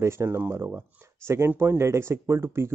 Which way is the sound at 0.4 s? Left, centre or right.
Right.